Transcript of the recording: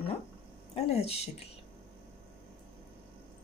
على هذا الشكل.